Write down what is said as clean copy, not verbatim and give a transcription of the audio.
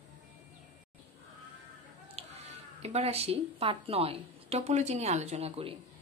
এবার আসি part 9, topology নিয়ে আলোচনা করি।